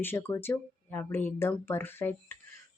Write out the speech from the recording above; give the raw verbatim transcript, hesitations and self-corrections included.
શકો છો, આપણે એકદમ પરફેક્ટ.